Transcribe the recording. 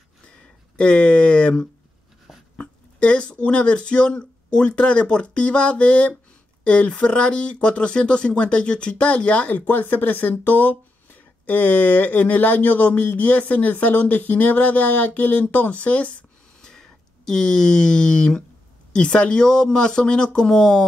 Es una versión ultra deportiva de el Ferrari 458 Italia, el cual se presentó en el año 2010 en el Salón de Ginebra de aquel entonces y salió más o menos como